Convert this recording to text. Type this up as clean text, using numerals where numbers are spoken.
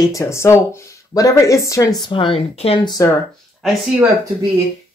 So whatever is transpiring, Cancer, I see you have to be